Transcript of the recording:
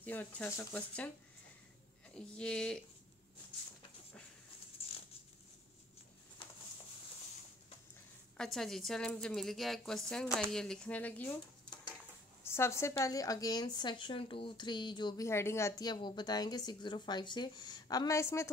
अच्छा सा क्वेश्चन ये। अच्छा जी, चलें, मुझे मिल गया एक क्वेश्चन, मैं ये लिखने लगी हूँ। सबसे पहले अगेन सेक्शन 2, 3 जो भी हेडिंग आती है वो बताएंगे 605 से। अब मैं इसमें।